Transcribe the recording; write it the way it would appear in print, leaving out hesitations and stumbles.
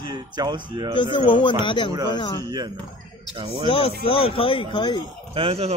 浇熄了，就是稳稳拿2分啊。气焰呢。 12-12，可以可以。但是这时候。